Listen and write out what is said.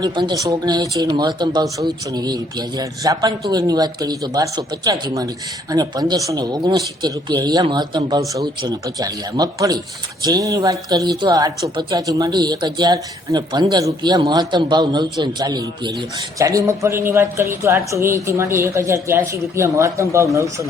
1579 અને મહત્તમ ભાવ 1420 રૂપિયા. જ્યારે જાપાન તુવેરની વાત કરીએ તો 1250થી માંડી અને 1569 રૂપિયા રહ્યા, મહત્તમ ભાવ 1450 રહ્યા. મગફળી ઝીણીની વાત કરીએ તો 850થી માંડી 1015 રૂપિયા, મહત્તમ ભાવ 940 રૂપિયા રહ્યો. જાડી મગફળીની વાત કરીએ તો 820થી માંડી 1083 રૂપિયા, મહત્તમ ભાવ 900.